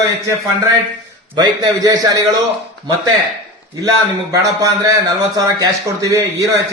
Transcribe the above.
HF 100 bike ನ ವಿಜಯಶಾಲಿಗಳು. ಮತ್ತೆ ಇಲ್ಲ, ನಿಮಗ್ ಬೇಡಪ್ಪ ಅಂದ್ರೆ 40,000 ಕ್ಯಾಶ್ ಕೊಡ್ತೀವಿ. ಹೀರೋ.